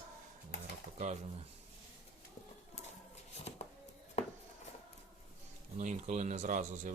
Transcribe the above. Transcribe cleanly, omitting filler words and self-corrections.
Зараз покажемо. Воно інколи не зразу з'являється.